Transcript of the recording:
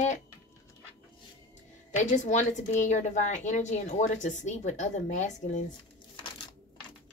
They just wanted to be in your divine energy in order to sleep with other masculines.